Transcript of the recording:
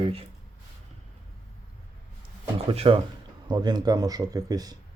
Ну, хоча один камушок якийсь.